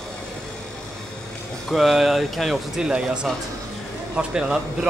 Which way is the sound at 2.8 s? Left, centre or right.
Centre.